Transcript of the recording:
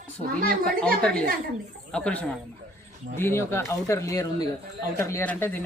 So దీని యొక్క outer layer, ఒక్క నిమిషం ఆగమ్మా. దీని యొక్క అవుటర్ లేయర్ ఉంది కదా, అవుటర్ లేయర్ అంటే దీన్ని.